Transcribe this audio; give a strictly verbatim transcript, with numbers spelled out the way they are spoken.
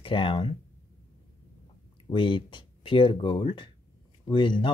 Crown with pure gold will not.